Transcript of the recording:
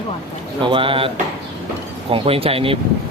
เพราะว่า ของพ่อชัยนี่